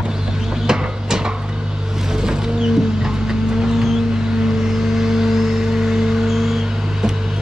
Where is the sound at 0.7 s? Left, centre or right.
Right.